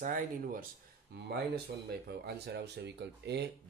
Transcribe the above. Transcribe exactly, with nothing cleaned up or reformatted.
Sine inverse minus one by five. Answer આવશે વિકલ્પ એ.